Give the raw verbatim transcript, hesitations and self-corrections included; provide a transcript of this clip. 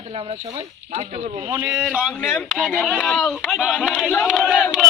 তাহলে আমরা সবাই নৃত্য করবো মনের। Song name. বানাইলো।